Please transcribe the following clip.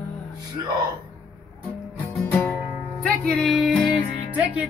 Sure. Take it easy, take it.